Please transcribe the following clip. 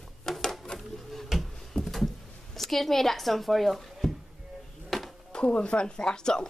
Excuse me, I got some for you. Poo and fun fossil.